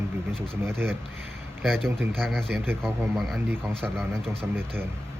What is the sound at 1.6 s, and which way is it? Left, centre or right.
Speech, centre.